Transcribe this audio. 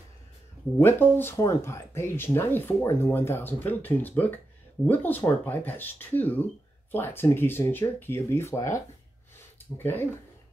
Whipple's Hornpipe, page 94 in the 1000 Fiddle Tunes book. Whipple's Hornpipe has two flats in the key signature, key of B flat. Okay.